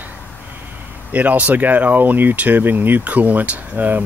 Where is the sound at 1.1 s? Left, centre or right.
Right.